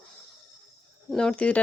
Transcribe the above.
ನೋಡ್ತಿದ್ರ.